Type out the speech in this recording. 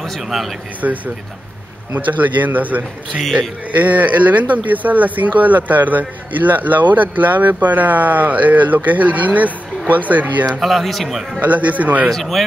Profesionales que están. Muchas leyendas. Sí. El evento empieza a las 5 de la tarde y la hora clave para lo que es el Guinness, ¿cuál sería? A las 19. A las 19. 19.